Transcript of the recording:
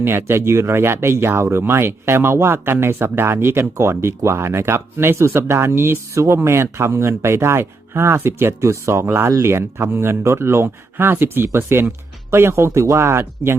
เนี่ยจะยืนระยะได้ยาวหรือไม่ แต่มาว่ากันในสัปดาห์นี้กันก่อนดีกว่านะครับ ในสุดสัปดาห์นี้ซูเปอร์แมนทำเงินไปได้ 57.2 ล้านเหรียญทำเงินลดลง 54%ก็ยังคงถือว่ายัง